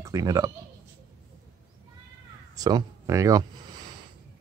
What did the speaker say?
Clean it up. So there you go.